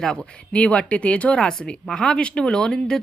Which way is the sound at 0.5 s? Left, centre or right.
Left.